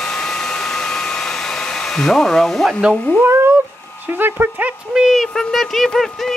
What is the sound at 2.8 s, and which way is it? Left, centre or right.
Speech, centre.